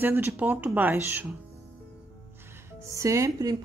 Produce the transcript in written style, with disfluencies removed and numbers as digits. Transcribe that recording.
Fazendo de ponto baixo. Sempre em